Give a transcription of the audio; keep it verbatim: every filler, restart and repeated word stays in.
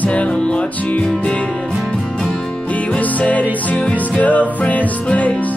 Tell him what you did. He was headed to his girlfriend's place.